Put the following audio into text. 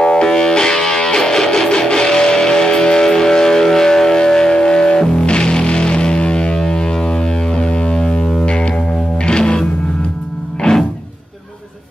(no speech)